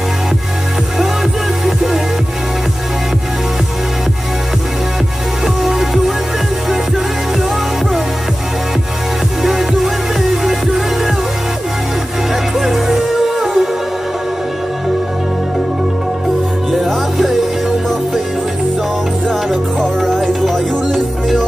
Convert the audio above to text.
I'm just a kid. Oh, I'm doing things I shouldn't do, bro. Yeah, doing things I shouldn't do. At 21. Yeah, I play you my favorite songs on a car ride while you lift me up.